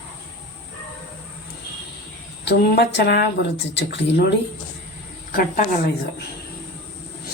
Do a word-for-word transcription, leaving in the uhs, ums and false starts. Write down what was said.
ತುಂಬ ಚೆನ್ನಾಗಿ ಬರುತ್ತೆ ಚಕ್ಲಿ ನೋಡಿ, ಕಟ್ಟಾಗಲ್ಲ ಇದು.